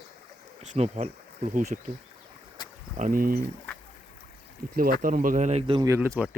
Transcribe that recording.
Snowfall होऊ शकतो. आणि इथले वातावरण बघायला एकदम वेगळंच वाटते.